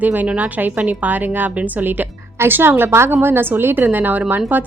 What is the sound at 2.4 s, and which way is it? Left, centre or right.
Speech, right.